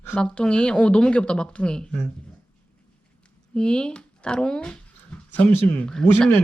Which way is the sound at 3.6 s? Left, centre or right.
Left.